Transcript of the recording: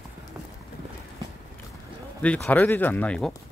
근데 이제 갈아야 되지 않나 이거?